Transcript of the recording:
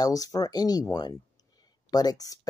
For anyone, but